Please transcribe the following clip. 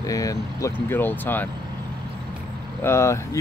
and looking good all the time. You